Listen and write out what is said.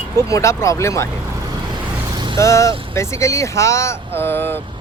खूप मोठा प्रॉब्लेम आहे. तर बेसिकली हा